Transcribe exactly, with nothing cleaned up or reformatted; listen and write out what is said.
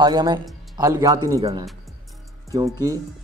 आगे हमें हल ज्ञात ही नहीं करना है, क्योंकि।